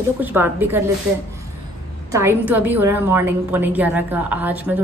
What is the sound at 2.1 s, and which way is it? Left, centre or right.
A woman's voice, centre.